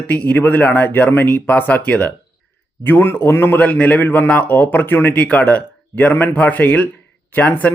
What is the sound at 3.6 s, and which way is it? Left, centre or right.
Speech, left.